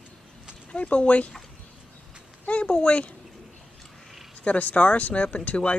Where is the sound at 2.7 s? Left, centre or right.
Left.